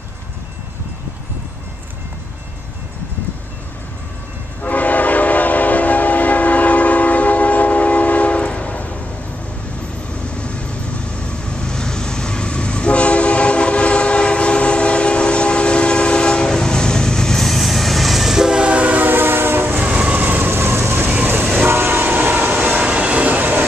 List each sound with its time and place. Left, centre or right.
4.6 s train: left
10.3 s vehicle: left; by 18.6 s centre
18.6 s train: right
18.9 s train: right
19.9 s train: right
20.2 s vehicle: right
20.5 s vehicle: right
21.6 s train: right